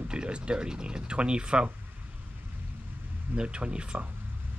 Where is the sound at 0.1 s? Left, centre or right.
Right.